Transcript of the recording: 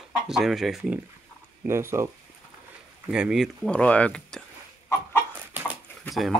زي ما شايفين ده صوت جميل ورائع جدا زي ما.